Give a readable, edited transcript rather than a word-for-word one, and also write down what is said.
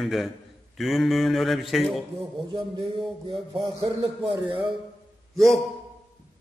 Düğün müğün öyle bir şey. Yok yok hocam, ne yok ya. Fakirlik var ya. Yok.